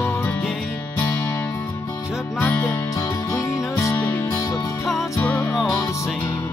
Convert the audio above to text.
A game. Cut my deck to the queen of spades, but the cards were all the same.